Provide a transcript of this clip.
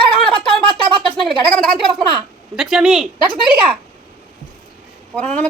আমার বাচ্চা বাচ্চা বাচ্চা না গেলে টাকা শান্তি পাচ্ছ না। দেখছি আমি। দেখছ না গেলি? করোনা নামে।